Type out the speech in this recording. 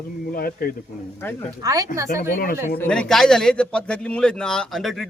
अजून मुलं आहेत का इथे कोणी? त्यांना आहेत ना सगळी मुलं बोलवा ना समोर. नाही, काय झाले, ते पथकातली मुलं आहेत ना, अंडर.